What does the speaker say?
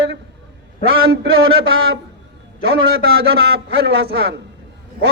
প্রাণ প্রিয় নেতা, জননেতা জনাব খায়রুল হাসান।